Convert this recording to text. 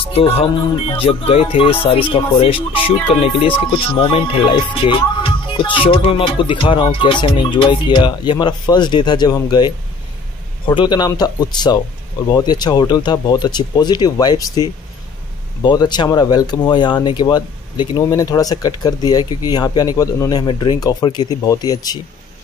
तो हम जब गए थे सारिस्का फॉरेस्ट शूट करने के लिए, इसके कुछ मोमेंट है लाइफ के, कुछ शॉर्ट में मैं आपको दिखा रहा हूँ कैसे हमने एंजॉय किया। ये हमारा फर्स्ट डे था जब हम गए। होटल का नाम था उत्सव और बहुत ही अच्छा होटल था, बहुत अच्छी पॉजिटिव वाइब्स थी, बहुत अच्छा हमारा welcome हुआ यहाँ आने के बाद। लेकिन वो मैंने थोड़ा सा कट कर दिया है क्योंकि यहाँ पे आने के बाद उन्होंने हमें ड्रिंक ऑफर की थी बहुत ही अच्छी।